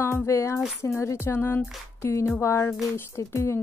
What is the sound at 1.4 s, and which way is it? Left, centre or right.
Speech, left.